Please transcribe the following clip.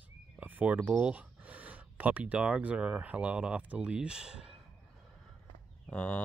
Affordable. Puppy dogs are allowed off the leash.